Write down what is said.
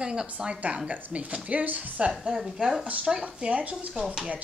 Going upside down gets me confused. So there we go. Straight off the edge, always go off the edge.